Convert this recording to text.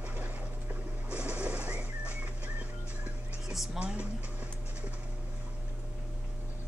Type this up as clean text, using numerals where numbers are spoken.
Is this mine?